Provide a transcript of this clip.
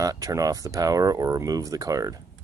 Not turn off the power or remove the card.